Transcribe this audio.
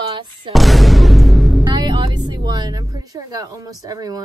Lost, so I obviously won. I'm pretty sure I got almost everyone.